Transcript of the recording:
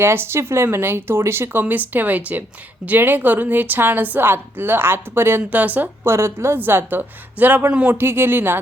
गॅसची फ्लेम आहे ना ही थोडीशी कमीच ठेवायची, जेणेकरून हे छान असं आतलं आतपर्यंत असं परतलं जातं. जर आपण मोठी केली ना.